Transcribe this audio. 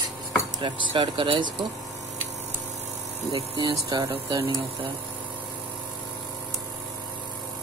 Direct start करा है इसको, देखते हैं स्टार्ट होता है नहीं होता है।